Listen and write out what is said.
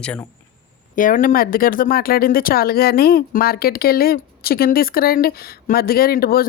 ఏమండి, మరిది గారితో మాట్లాడింది చాలు కానీ మార్కెట్కి వెళ్ళి చికెన్ తీసుకురండి. మరిది గారి ఇంటి భోజనం.